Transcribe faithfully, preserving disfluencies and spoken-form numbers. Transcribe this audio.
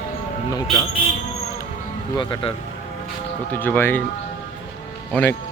নৌকা, কুয়াকাটার ঐতিহ্যবাহী অনেক।